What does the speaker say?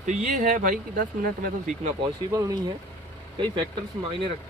तो ये है भाई कि 10 मिनट में तो सीखना पॉसिबल नहीं है, कई फैक्टर्स मायने रखते।